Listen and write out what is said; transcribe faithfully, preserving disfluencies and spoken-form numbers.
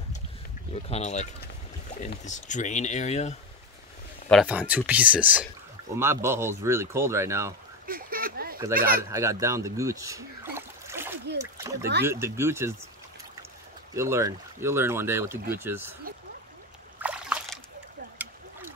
We were kind of like in this drain area, but I found two pieces. Well, my butthole's really cold right now because I got I got down the gooch. The go the gooch is. You'll learn. You'll learn one day what the gooch is.